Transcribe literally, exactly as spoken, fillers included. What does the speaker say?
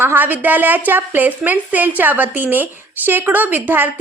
महाविद्यालयाच्या प्लेसमेंट सेलच्या वतीने शेकडो विद्यार्थी.